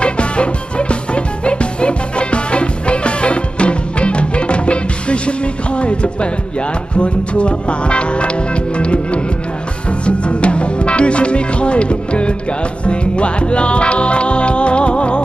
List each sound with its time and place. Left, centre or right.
0.0 s music: left